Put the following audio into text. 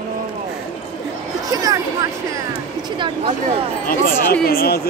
2-4 maşın. 2-4 maşın.